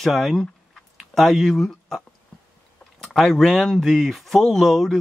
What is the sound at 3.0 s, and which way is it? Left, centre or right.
Speech, centre.